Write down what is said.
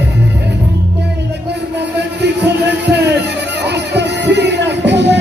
El montón de cornamenta imponente, hasta finas.